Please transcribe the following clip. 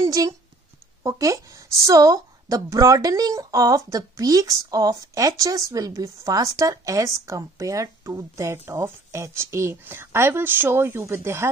Okay, so the broadening of the peaks of HS will be faster as compared to that of HA. I will show you with the help